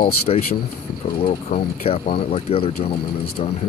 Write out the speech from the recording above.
Station. Put a little chrome cap on it like the other gentleman has done here.